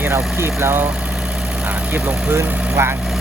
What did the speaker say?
นี่เราคีบแล้ว คีบลงพื้นวาง